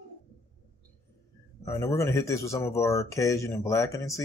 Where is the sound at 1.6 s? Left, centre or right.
Centre.